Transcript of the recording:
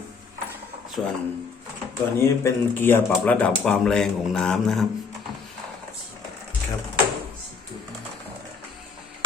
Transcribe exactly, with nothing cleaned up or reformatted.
ส่วน ตัวนี้เป็นเกียร์ปรับระดับความแรงของน้ำนะครับ ครับ